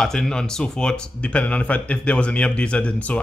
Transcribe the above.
And so forth, depending on if there was any updates I didn't. So